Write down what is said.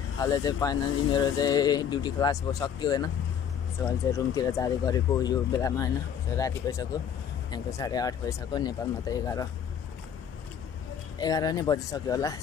अहिले चाहिँ फाइनली मेरो चाहिँ ड्युटी क्लास भयो, सक्यो होइन। सो अहिले चाहिँ रुमतिर जाँदै गरेको यो बेलामा होइन। सो राति भइसक्यो, यहाँको 8:30 भइसक्यो, नेपालमा त 11 नै बजिसक्यो होला।